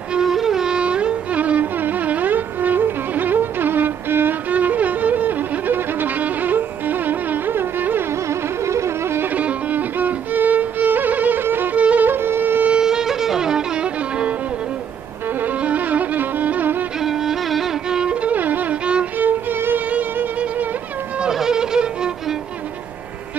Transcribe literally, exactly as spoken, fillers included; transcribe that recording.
(no speech)